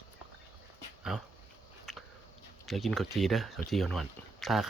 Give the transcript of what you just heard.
เอา เดี๋ยวกินข้าวจี่เด้อ ข้าวจี่ฮ้อนๆ ทา